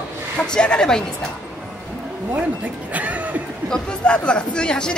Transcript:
立ち上がればいいんですから。思われるの大嫌い。トップスタートだから普通に走れ。